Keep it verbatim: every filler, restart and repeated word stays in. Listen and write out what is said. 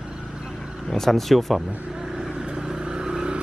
Săn siêu phẩm này.